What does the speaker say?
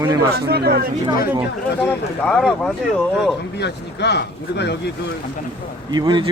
말씀을 선생님이고 그런 사람들 나라고 하세요. 경비하시니까 우리가 여기 그 이분이.